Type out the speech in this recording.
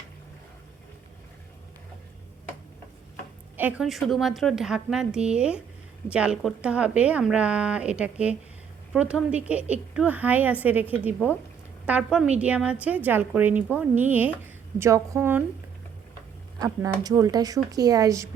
এখন শুধুমাত্র ঢাকনা দিয়ে জাল করতে হবে। আমরা এটাকে প্রথম দিকে একটু হাই আঁচে রেখে দিব, তারপর মিডিয়াম আঁচে জাল করে নিব। নিয়ে যখন আপনার ঝোলটা শুকিয়ে আসবে।